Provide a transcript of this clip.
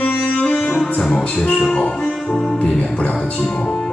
在某些时候，避免不了的寂寞。